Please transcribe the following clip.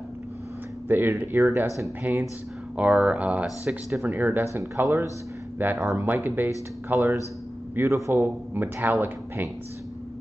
The iridescent paints are 6 different iridescent colors that are mica-based colors, beautiful metallic paints.